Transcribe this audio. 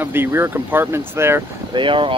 Of the rear compartments there, they are